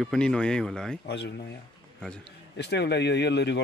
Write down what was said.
यो पनि नयाँ होला है? हजुर, नयाँ। हजुर। यस्तै होला यो येल्लो रिभर।